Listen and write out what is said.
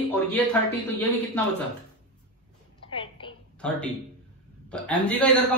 और ये 30, तो ये भी कितना बचा? 30। 30। तो mg का इधर का।